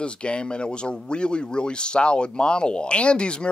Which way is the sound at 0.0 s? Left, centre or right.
Left.